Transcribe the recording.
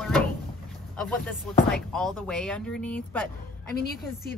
Of what this looks like all the way underneath, but I mean, you can see